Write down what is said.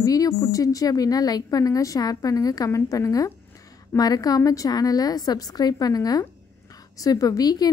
Video பிடிச்சிருந்துச்சி அப்படின்னா like பண்ணுங்கள், ஷேர் பண்ணுங்கள், கமெண்ட் பண்ணுங்கள். மறக்காமல் சேனலை சப்ஸ்கிரைப் பண்ணுங்கள். ஸோ இப்போ வீக்கெண்ட்.